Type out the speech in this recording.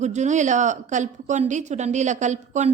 గుజ్జును ఇలా కలుపుకోండి. చూడండి, ఇలా కలుపుకోండి.